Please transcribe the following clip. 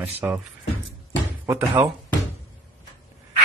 Myself. What the hell?